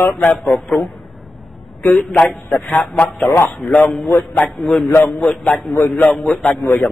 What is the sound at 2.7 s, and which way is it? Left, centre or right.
Speech, centre.